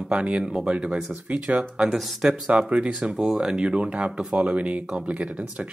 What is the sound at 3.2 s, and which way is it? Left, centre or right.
Speech, centre.